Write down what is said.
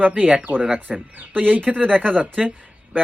আপনি অ্যাড করে রাখছেন। তো এই ক্ষেত্রে দেখা যাচ্ছে